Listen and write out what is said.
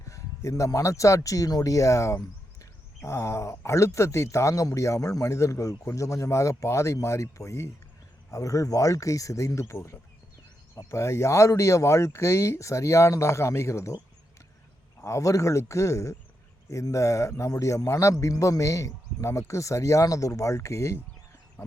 இந்த மனச்சாட்சியினுடைய அழுத்தத்தை தாங்க முடியாமல் மனிதர்கள் கொஞ்சம் கொஞ்சமாக பாதை மாறி போய் அவர்கள் வாழ்க்கை சிதைந்து போகிறது. அப்போ யாருடைய வாழ்க்கை சரியானதாக அமைகிறதோ அவர்களுக்கு இந்த நம்முடைய மனபிம்பமே நமக்கு சரியானதொரு வாழ்க்கையை.